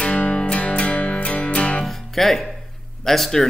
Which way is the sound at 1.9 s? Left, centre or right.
Centre.